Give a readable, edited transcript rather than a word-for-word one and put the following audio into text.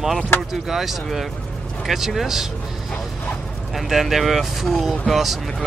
Other Pro 2 guys that were catching us, and then they were full gas on the